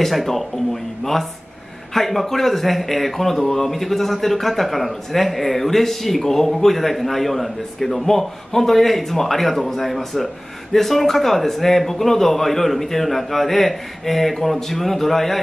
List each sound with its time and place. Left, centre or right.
0.0 s speech: centre
2.0 s a man's voice: centre